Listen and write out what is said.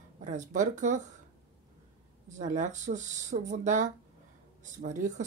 Разбърках, залях с вода, свариха.